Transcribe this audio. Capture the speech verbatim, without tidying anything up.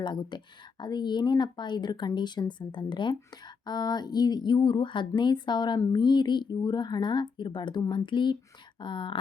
ಆಗುತ್ತೆ. ಅದು ಏನೇನಪ್ಪ ಇದ್ರ ಕಂಡೀಷನ್ಸ್ ಅಂತಂದರೆ, ಈ ಇವರು ಹದಿನೈದು ಸಾವಿರ ಮೀರಿ ಇವರ ಹಣ ಇರಬಾರ್ದು ಮಂತ್ಲಿ.